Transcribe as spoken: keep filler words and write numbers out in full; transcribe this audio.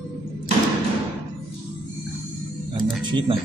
Ấn switch này.